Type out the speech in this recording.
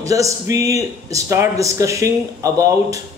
Just we start discussing about